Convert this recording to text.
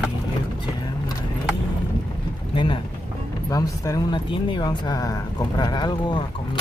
Nena, vamos a estar en una tienda y vamos a comprar algo, a comer.